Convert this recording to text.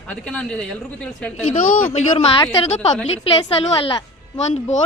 ಅದಕ್ಕೆ ನಾನು ಎಲ್ರಿಗೂ ತಿಳಿಸಿ ಹೇಳ್ತಾ ಇದು ಇವ್ರು ಮಾಡ್ತಾ ಇರೋದು ಪಬ್ಲಿಕ್ ಪ್ಲೇಸಲ್ಲೂ ಅಲ್ಲ, ಒಂದು ಬೋರ್ಡ್.